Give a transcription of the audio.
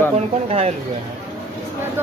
कौन कौन घायल हुए हैं? इसमें?